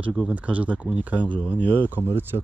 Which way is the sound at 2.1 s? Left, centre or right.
Right.